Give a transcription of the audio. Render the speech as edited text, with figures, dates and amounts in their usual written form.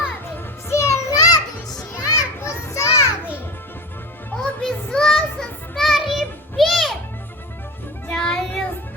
Всі радощі арбузові. Обізвався старий біб. Я.